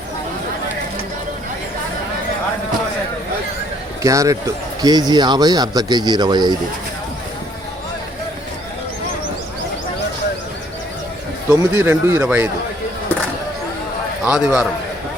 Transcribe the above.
Carrot KG 50, అర్ధ KG 25. 9/2/25 ఆదివారం.